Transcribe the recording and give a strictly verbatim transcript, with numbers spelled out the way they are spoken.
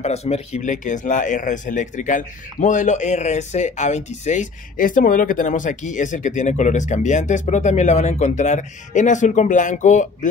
Lámpara sumergible, que es la R S Electrical modelo R S A veintiséis. Este modelo que tenemos aquí es el que tiene colores cambiantes, pero también la van a encontrar en azul con blanco,